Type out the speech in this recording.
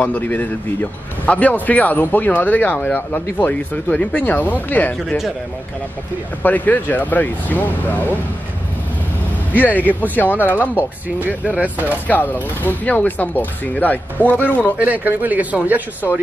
Quando rivedete il video. Abbiamo spiegato un pochino la telecamera là di fuori, visto che tu eri impegnato con un cliente. Parecchio leggera, manca la batteria. È parecchio leggera, bravissimo, bravo. Direi che possiamo andare all'unboxing del resto della scatola. Continuiamo questo unboxing, dai. Uno per uno, elencami quelli che sono gli accessori.